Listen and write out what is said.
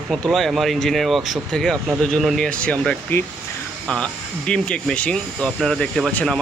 রহমতুল্লাহ, MR engineer workshop থেকে আপনাদের জন্য নিয়ে আসছি আমরা একটি ডিম কেক মেশিন। তো আপনারা দেখতে পাচ্ছেন।